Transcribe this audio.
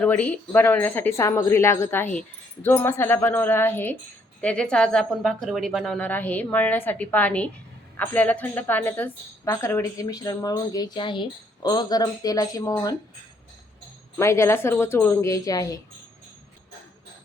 वडी बनवण्यासाठी सामग्री लागत आहे. जो मसाला बनवला आहे त्याचेच आज आपण भाकरवडी बनवणार आहे. मळण्यासाठी पाणी, आपल्याला थंड पाण्यातच भाकरवडीचे मिश्रण मळून घ्यायचे आहे व गरम तेलाचे मोहन मैद्याला सर्व चोळून घ्यायचे आहे.